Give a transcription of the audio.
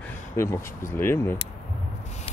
Ich mag's ein bisschen leben, ne?